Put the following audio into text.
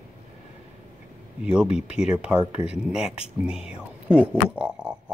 You'll be Peter Parker's next meal.